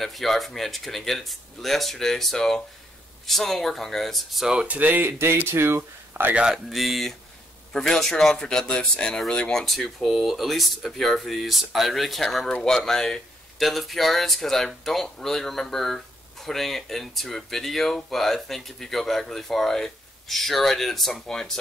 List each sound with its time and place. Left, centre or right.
0.0 s speech: centre
4.6 s speech: right
5.0 s speech: right
6.3 s speech: centre
6.7 s speech: centre
9.6 s speech: centre